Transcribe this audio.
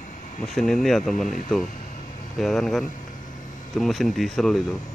Mesin ini ya teman, itu kelihatan kan, itu mesin diesel itu.